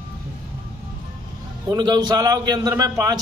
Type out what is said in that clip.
उन गौशालाओं के अंदर में 5